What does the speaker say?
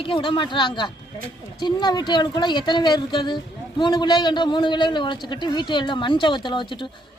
விட மாட்டுறாங்க. சின்ன வீட்டுகளுக்குள்ள எத்தனை பேர் இருக்குது? 3 பிள்ளைகன்ற 3 பிள்ளைகளை உழைச்சிக்கிட்டு வீட்டுகளில் மண் சவத்தில் வச்சுட்டு.